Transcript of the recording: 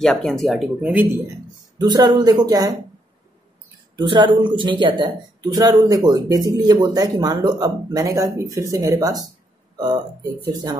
ये आपके NCERT book में भी दिया है। दूसरा रूल देखो क्या है, दूसरा रूल कुछ नहीं कहता है। दूसरा रूल देखो बेसिकली ये बोलता है कि मान लो अब मैंने कहा कि फिर से मेरे पास एक फिर से हम।